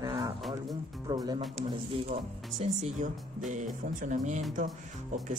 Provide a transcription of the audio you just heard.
Algún problema, como les digo, sencillo de funcionamiento o que